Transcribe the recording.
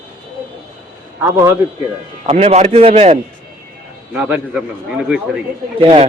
আবু হাবিব কে? আপনি বাড়িতে যাবেন? না, বাড়িতে যাব না, এনে বসে থাকি। কে?